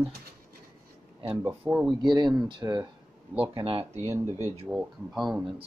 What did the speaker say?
And before we get into looking at the individual components,